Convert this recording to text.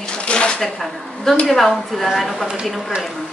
Administración más cercana. ¿Dónde va un ciudadano cuando tiene un problema?